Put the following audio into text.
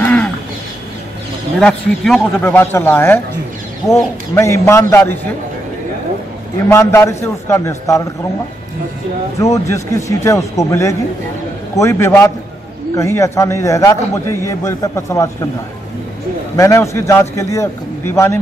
मेरा सीटियों को जो विवाद चल रहा है वो मैं ईमानदारी से उसका निस्तारण करूंगा। जो जिसकी सीट है उसको मिलेगी। कोई विवाद कहीं ऐसा नहीं रहेगा कि मुझे ये मेरे पे प्रश्नवाचक चिन्ह है। मैंने उसकी जांच के लिए दीवानी।